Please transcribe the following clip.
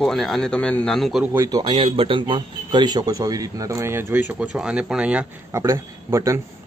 અને આને તમે નાનું કરવું હોય તો અહીંયા બટન પણ કરી શકો છો. આવી રીતના તમે અહીંયા જોઈ શકો છો, આને પણ અહીંયા આપણે બટન.